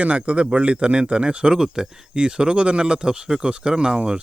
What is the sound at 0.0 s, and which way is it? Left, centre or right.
Speech, right.